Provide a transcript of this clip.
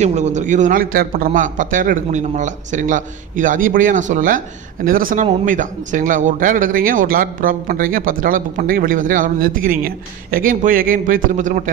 உங்களுக்கு வந்துடும். 20 நாளைக்கு ட்ரேட் பண்ணுறோமா, 10,000 எடுக்க முடியும் நம்மளால், சரிங்களா? இது அதிகப்படியாக நான் சொல்லலை, நிதர்சனமான உண்மை தான், சரிங்களா? ஒரு ட்ரேட் எடுக்கிறீங்க, ஒரு லாட் ப்ராஃபிட் பண்ணுறீங்க, $10 புக் பண்ணுறீங்க, வெளியே வந்துடுறீங்க, அதோட நிறுத்திக்கிறீங்க. எகைன் போய் திரும்ப திரும்ப.